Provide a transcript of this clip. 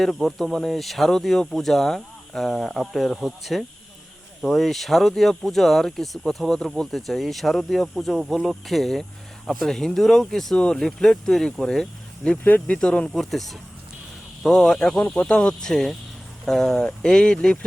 বর্তমানে শারদীয় পূজা আপনার হচ্ছে। তো এই শারদীয় পূজার কিছু কথাবার্তা বলতে চাই। এই শারদীয় পূজা উপলক্ষে আপনার হিন্দুরাও কিছু লিফলেট তৈরি করে লিফলেট বিতরণ করতেছে। তো এখন কথা হচ্ছে, এই লিফলেট।